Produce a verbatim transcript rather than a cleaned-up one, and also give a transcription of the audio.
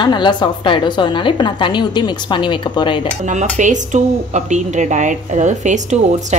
நல்லா சாஃப்ட் ஆகிடும். ஸோ அதனால் இப்போ நான் தண்ணி ஊற்றி மிக்ஸ் பண்ணி வைக்க போகிறேன் இதை. நம்ம ஃபேஸ் டூ அப்படின்ற டயட், அதாவது face two oats.